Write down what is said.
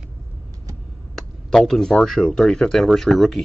Daulton Varsho, 35th anniversary rookie.